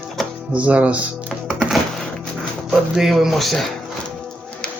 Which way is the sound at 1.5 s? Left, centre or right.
Centre.